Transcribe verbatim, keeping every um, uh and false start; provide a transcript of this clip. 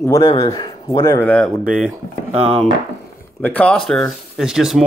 Whatever, whatever that would be. Um, the coster is just more.